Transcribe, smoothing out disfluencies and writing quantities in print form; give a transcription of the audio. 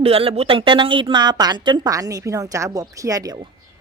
เดือนละบุตั้งแต่นางอีดมาป่านจนป่านนี้พี่น้องจ๋าบวบเคียเดียว